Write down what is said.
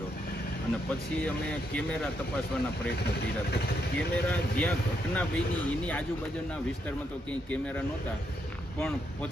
અને પછી અમે કેમેરા તપાસવાના પ્રયત્ન કર્યા, તો કેમેરા જ્યાં ઘટના બની એની આજુબાજુના વિસ્તારમાં તો ક્યાંય કેમેરા નહોતા, પણ.